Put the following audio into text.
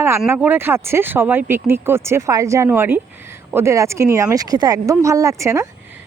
রান্না করে খাচ্ছে, সবাই পিকনিক করছে 1 জানুয়ারি। ওদের আজকে নিরামিষ খেতে একদম ভাল লাগছে না।